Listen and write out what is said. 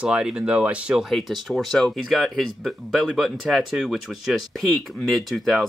Slide, even though I still hate this torso. He's got his belly button tattoo, which was just peak mid-2000s.